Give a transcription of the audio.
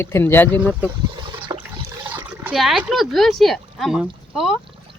જાજુ નતું. તે આટલું જ જોઈશે આમાં તો.